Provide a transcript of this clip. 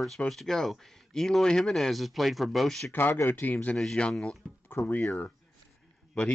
It's supposed to go. Eloy Jimenez has played for both Chicago teams in his young career, but